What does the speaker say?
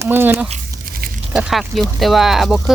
มือเนาะ ก็คักอยู่ แต่ว่าบ่เค